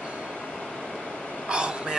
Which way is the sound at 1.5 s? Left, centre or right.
Right.